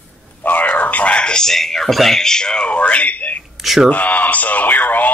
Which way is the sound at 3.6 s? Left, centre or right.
Centre.